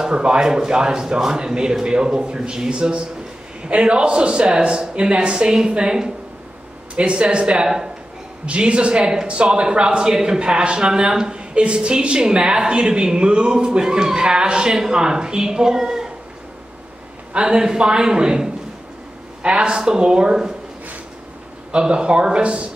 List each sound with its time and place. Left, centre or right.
0.0 s speech: right
17.3 s speech: right
21.7 s speech: right